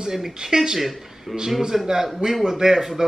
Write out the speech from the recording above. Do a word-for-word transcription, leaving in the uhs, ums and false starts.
In the kitchen. Mm-hmm. She was in that. We were there for those.